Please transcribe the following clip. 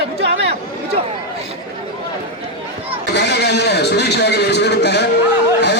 ಕಾರ್ಯಗಳನ್ನು ಸುರಕ್ಷವಾಗಿ ನಡೆಸಿಕೊಡುತ್ತಾರೆ.